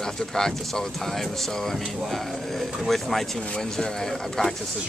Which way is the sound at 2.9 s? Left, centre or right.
Centre.